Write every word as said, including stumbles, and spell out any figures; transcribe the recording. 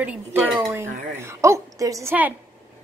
Already burrowing. Yeah, all right. Oh, there's his head.